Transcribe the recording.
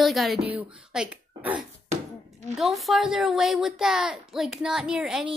Really gotta do, like, go farther away with that, like, not near any.